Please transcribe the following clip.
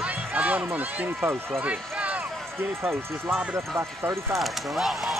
I'd run him on a skinny post right here. Skinny post. Just lob it up about the 35, son.